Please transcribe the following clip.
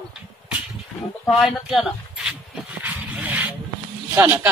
Ambot hain na tiyan, ah. Kana, kana.